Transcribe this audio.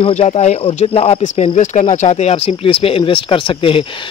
हो जाता है और जितना आप इस पर इन्वेस्ट करना चाहते हैं आप सिंपली इस पर इन्वेस्ट कर सकते हैं।